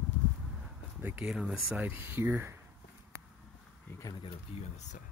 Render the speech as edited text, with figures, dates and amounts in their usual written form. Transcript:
The gate on the side here. You kind of get a view on the side.